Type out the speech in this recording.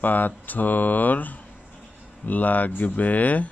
পাথর লাগবে।